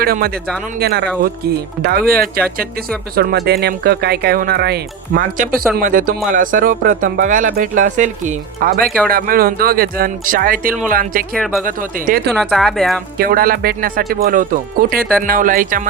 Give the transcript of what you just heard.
व्हिडिओमध्ये जाणून घेणार आहोत की 10वीच्या 36व्या एपिसोड मध्ये नेमकं काय काय होणार आहे. मागच्या एपिसोड मध्ये तुम्हाला सर्वप्रथम बघायला भेटलं असेल की आब्या केवडा मिळून दोघे जण शाळेतील मुलांचे खेळ बघत होते. तेथूनच आब्या केवडाला भेटण्यासाठी बोलवतो. कुठे तर नवलाईच्या.